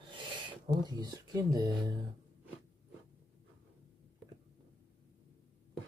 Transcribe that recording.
어디 있을 낀데.